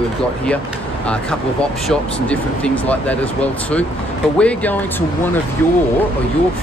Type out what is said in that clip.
We've got here a couple of op shops and different things like that as well too. But we're going to one of your